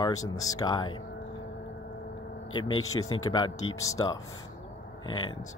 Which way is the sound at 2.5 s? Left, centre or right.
Centre.